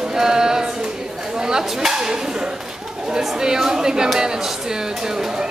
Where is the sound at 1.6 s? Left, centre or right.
Centre.